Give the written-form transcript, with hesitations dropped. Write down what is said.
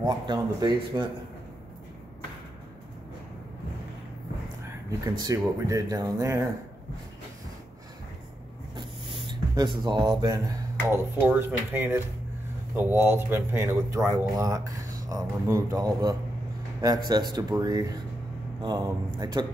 Walk down the basement. You can see what we did down there. This has all been, all the floor's been painted. The wall's been painted with Drywaloc. Removed all the excess debris. I took